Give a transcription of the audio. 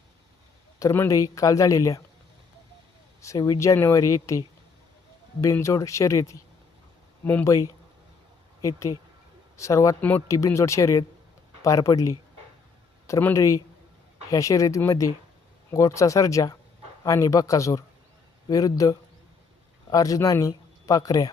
तर मंडळी, काल झालेल्या 26 जानेवारी येथे बिनजोड शर्यती मुंबई येथे सर्वात मोठी बिनजोड शर्यत पार पडली. तर मंडळी, ह्या शर्यतीमध्ये गोटचा सर्जा आणि बक्कासूर विरुद्ध अर्जुन आणि पाखऱ्या.